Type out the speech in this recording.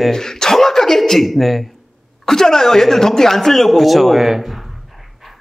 정확하게 했지. 네. 그잖아요. 얘들 덤태기 안 쓰려고. 그쵸. 예.